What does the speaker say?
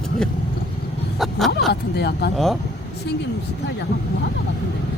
구아바 같은데 약간. 어? 생긴 스타일이 약간 구아바 같은데.